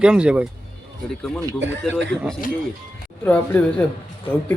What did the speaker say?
કેમ છે ભાઈ? ઘડીક મન ઘૂમ ઉતરવા ગયો પછી કહીએ. મિત્રો, આપણી વચ્ચે ભૌતિક.